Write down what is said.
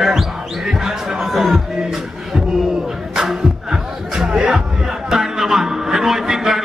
Yeah, man. You know I think.